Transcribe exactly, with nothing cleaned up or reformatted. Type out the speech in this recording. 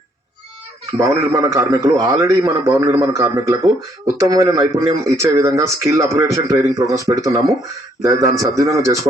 భవన నిర్మాణ కార్మికులు ఆల్రెడీ మన భవన నిర్మాణ కార్మికులకు ఉత్తమమైన నైపుణ్యం ఇచ్చే విధంగా skill upgradation training programmes పెడుతున్నాము. దా- దాన్ని సద్వినియోగం చేసుకో.